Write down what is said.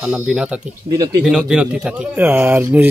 তার নাম বিনা তাঁতি। বিনতি। বিনতি তাঁতি। আর।